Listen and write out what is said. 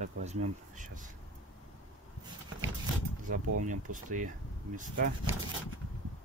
Так, возьмем сейчас, заполним пустые места.